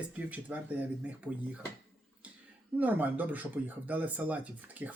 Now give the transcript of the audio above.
Десь 3:30 я від них поїхав. Нормально, добре, що поїхав. Дали салатів таких.